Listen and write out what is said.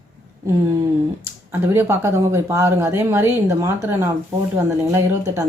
அந்த வீடியோ பார்க்காதவங்க போய் பாருங்கள். அதே மாதிரி இந்த மாத்திரை நான் போட்டு வந்தேன் இல்லைங்களா, 28ஆம்.